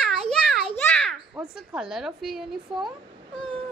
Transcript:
Yeah. What's the color of your uniform?